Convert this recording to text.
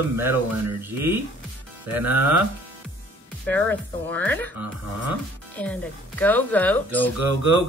Metal Energy. Then a Ferrothorn. Uh-huh. And a Go-Goat. Go, go, go,